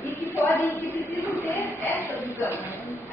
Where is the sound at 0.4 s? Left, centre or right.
Left.